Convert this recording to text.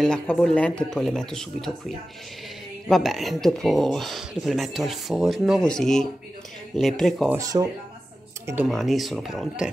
Nell'acqua bollente e poi le metto subito qui. Vabbè, dopo le metto al forno così le precocio e domani sono pronte.